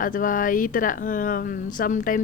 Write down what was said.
ಅಥವಾ ಈ ಥರ ಸಮ್ಟೈಮ್ಸ್.